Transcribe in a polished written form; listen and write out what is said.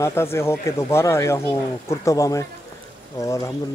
से होके दोबारा आया हूँ कुर्तुबा में और अल्हम्दुलिल्लाह।